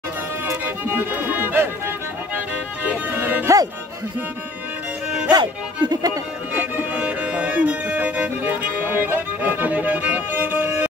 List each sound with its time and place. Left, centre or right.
0.5 s music: right
5.3 s speech: right
6.5 s music: right